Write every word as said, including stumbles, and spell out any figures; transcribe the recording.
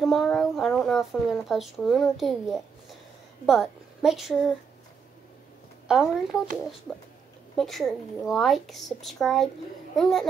Tomorrow. I don't know if I'm gonna post one or two yet. But make sure, I already told you this, but make sure you like, subscribe, ring that